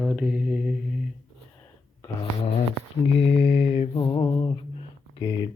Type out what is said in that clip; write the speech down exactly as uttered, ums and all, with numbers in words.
রে গান গেয়ে মোর।